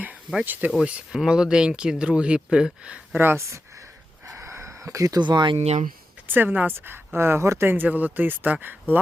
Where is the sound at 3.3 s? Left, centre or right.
Right.